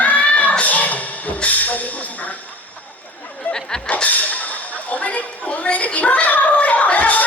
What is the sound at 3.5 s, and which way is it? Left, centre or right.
Snicker, centre.